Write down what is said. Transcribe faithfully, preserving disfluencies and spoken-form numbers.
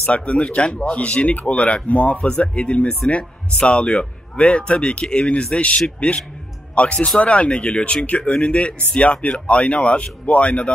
Saklanırken hijyenik olarak muhafaza edilmesini sağlıyor. Ve tabii ki evinizde şık bir aksesuar haline geliyor. Çünkü önünde siyah bir ayna var. Bu aynadan